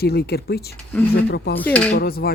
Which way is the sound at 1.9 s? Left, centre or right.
Left.